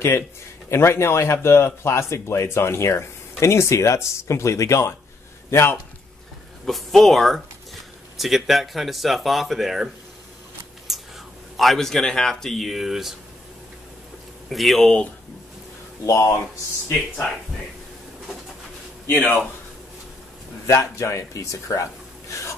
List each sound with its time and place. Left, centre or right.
0.7 s speech: left
5.5 s a man's voice: left
6.6 s speech: centre
10.9 s whispering: centre
11.5 s speech: centre
14.5 s speech: centre
16.1 s speech: left
19.1 s speech: left
20.6 s speech: left